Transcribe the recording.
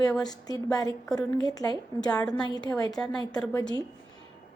व्यवस्थित बारीक करून घेतलाय, जाड नाही ठेवायचा, नाहीतर भजी.